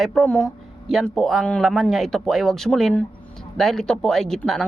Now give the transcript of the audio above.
Promo. Yan po ang laman niya. Ito po ay wag sumulin dahil ito po ay gitna ng